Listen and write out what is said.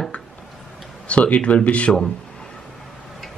So it will be shown.